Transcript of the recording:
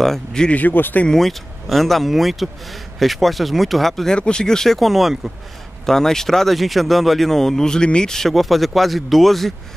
Tá? Dirigi, gostei muito, anda muito, respostas muito rápidas, ainda conseguiu ser econômico. Tá? Na estrada a gente andando ali nos limites, chegou a fazer quase 12.